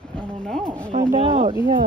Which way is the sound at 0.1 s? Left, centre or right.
Centre.